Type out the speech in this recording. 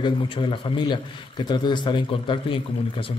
Mucho de la familia, que trates de estar en contacto y en comunicación.